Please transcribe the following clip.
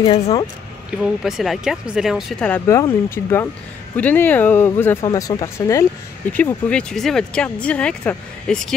Magasin, ils vont vous passer la carte, vous allez ensuite à la borne, une petite borne, vous donnez vos informations personnelles et puis vous pouvez utiliser votre carte directe. Et ce qui